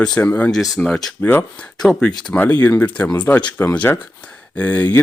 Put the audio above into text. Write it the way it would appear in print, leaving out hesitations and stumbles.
ÖSYM öncesinde açıklıyor. Çok büyük ihtimalle 21 Temmuz'da açıklanacak.